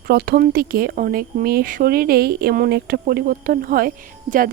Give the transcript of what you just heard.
প্রথম দিকে অনেক মেয়ের শরীরেই এমন একটা পরিবর্তন হয় যাদের।